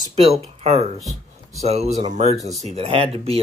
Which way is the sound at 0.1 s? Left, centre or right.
Right.